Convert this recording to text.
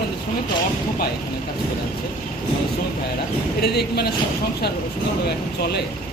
শ্রমিকরা অর্থ পায় এখানে কাজ করে যাচ্ছে আমাদের শ্রমিক ভাইয়েরা, এটা দিয়ে কি মানে সংসার সুন্দরভাবে এখন চলে?